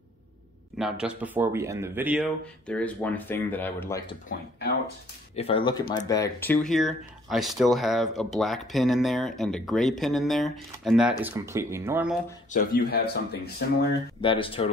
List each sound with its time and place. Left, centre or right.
0.7 s speech: centre
2.7 s speech: centre
5.3 s speech: left; by 12.2 s centre
12.5 s speech: left
14.2 s speech: centre